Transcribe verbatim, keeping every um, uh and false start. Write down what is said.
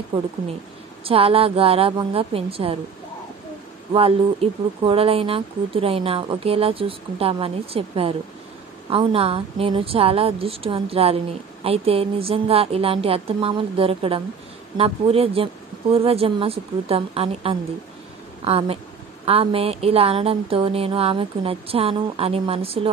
కొడుకుని చాలా గారాబంగా పెంచారు. వాళ్ళు ఇప్పుడు కోడలైనా కూతురైనా ఒకేలా చూసుకుంటామని చెప్పారు. అవునా, నేను చాలా అదృష్టవంతురాలిని. అయితే నిజంగా ఇలాంటి అత్తమామలు దొరకడం నా పూర్వ పూర్వజన్మ సుకృతం అని అంది ఆమె. ఆమె ఇలా అనడంతో నేను ఆమెకు నచ్చాను అని మనసులో.